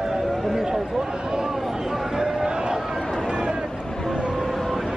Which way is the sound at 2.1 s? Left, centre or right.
Centre.